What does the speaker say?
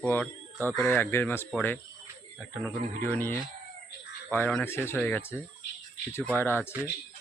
পর, তারপরে 1-1.5 মাস পরে একটা নতুন ভিডিও নিয়ে। পায়রা অনেক শেষ হয়ে গেছে, কিছু পায়রা আছে।